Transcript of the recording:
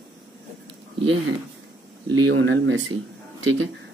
ये हैं Lionel Messi, ठीक है।